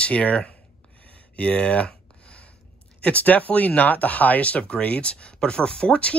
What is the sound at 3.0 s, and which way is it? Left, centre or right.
Speech, left.